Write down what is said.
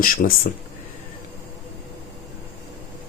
Oluşmasın.